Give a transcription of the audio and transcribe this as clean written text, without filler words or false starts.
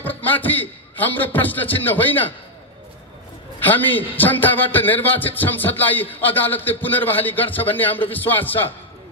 माथि हाम्रो प्रश्न चिन्ह होइन। हामी जनताबाट निर्वाचित संसदलाई अदालतले पुनर्बहाली गर्छ भन्ने हाम्रो विश्वास छ।